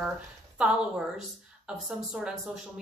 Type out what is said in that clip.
Followers of some sort on social media.